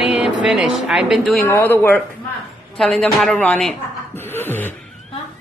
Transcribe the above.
Finished. I've been doing all the work, telling them how to run it.